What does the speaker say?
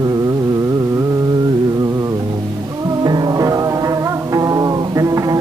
(no speech)